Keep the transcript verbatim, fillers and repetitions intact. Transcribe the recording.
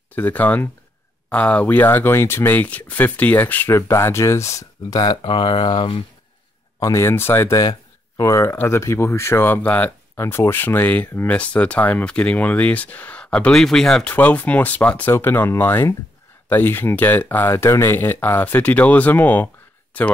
to the con. Uh, we are going to make fifty extra badges that are um, on the inside there for other people who show up that unfortunately missed the time of getting one of these. I believe we have twelve more spots open online that you can get, uh, donate uh, fifty dollars or more to